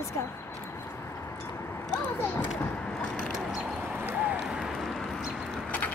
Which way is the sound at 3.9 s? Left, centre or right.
Right.